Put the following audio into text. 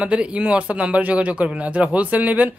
আমাদের imo WhatsApp নাম্বারে যোগাযোগ করবেন। আর যারা হোলসেল নেবেন।